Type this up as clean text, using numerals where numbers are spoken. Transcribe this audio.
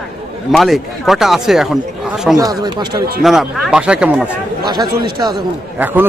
মালিক। কটা আছে এখন সংগ্রহ? আছে ভাই, 5টা বেচছি। না না, বাসায় কেমন আছে? বাসায় 40টা আছে এখনো। এখনো।